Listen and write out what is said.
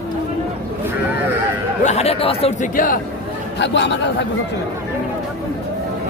ওরা হাটে একটা বাচ্চা উঠছে, কিয়া থাকবো আমার কাছে থাকবো সবসময়।